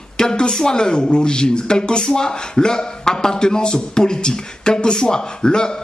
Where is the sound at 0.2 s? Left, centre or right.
Left.